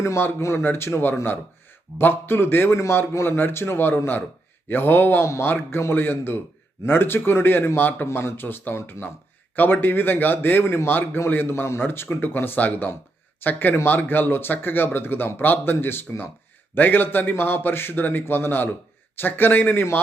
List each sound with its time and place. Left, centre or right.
0.2 s a man's voice: left
5.2 s a man's voice: left
5.5 s speech: left